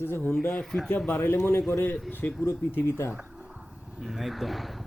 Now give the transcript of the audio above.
Honda pick up বাড়াইলে মনে করে সে পুরো পৃথিবী তার। একদম।